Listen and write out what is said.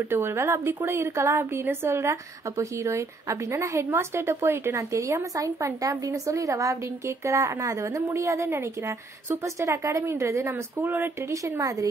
ஒருவேளை அப்படி கூட இருக்கலாம் அப்படின்னு சொல்றேன். அப்போ ஹீரோயின் அப்படின்னா நான் ஹெட் மாஸ்டர்கிட்ட போயிட்டு நான் தெரியாம சைன் பண்ணிட்டேன் அப்படின்னு சொல்லிடவா அப்படின்னு கேட்கறா. ஆனா அது வந்து முடியாதுன்னு நினைக்கிறேன். சூப்பர் ஸ்டார் அகாடமின்றது நம்ம ஸ்கூலோட ட்ரெடிஷன் மாதிரி.